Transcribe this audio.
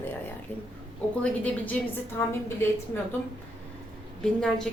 Ayarlayayım. Okula gidebileceğimizi tahmin bile etmiyordum. Binlerce.